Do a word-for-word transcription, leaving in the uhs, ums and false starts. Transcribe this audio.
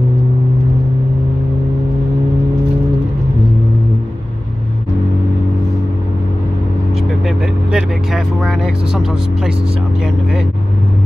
Just be a bit, bit, little bit careful around here because there's sometimes places set up the end of it.